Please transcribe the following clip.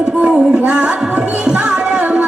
घ्या तुम्ही काळ.